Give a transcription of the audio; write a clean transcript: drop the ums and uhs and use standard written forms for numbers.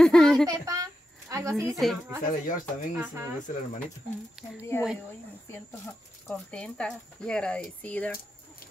Ay, Pepa. Algo así dice, ¿no? Y sale George también, es el hermanito. El día de hoy me siento contenta y agradecida.